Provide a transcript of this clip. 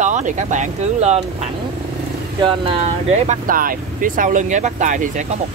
Đó thì các bạn cứ lên thẳng trên ghế bác tài, phía sau lưng ghế bác tài thì sẽ có một.